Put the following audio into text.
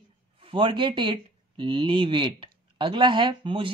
Forget it, leave it. अगला है मुझे।